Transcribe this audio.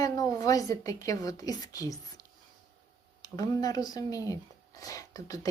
На увазі таке от ескіз. Ви мене розумієте? Тобто.